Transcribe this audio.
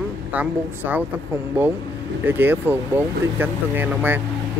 846 804, địa chỉ ở phường 4 Tiến Chánh, Tân An, Long An.